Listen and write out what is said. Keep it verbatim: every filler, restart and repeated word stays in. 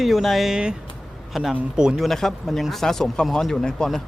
อยู่ใน ผนังปูนอยู่นะครับ มันยังสะสมความร้อนอยู่นะปอนนะ